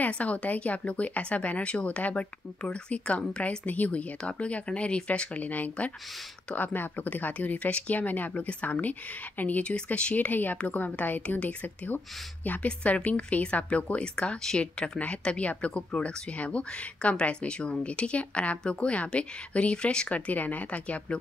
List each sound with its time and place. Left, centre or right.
0.0 s speech: left
3.6 s speech: left
9.6 s speech: left
10.1 s speech: left